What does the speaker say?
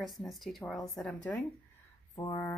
Christmas tutorials that I'm doing for